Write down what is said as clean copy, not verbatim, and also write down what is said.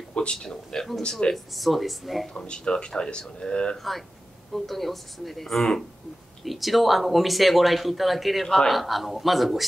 心地っていうのもね、お店でそうですね。お試しいただきたいですよね。はい、本当におすすめです。うん。一度お店ご来店いただければ、まずご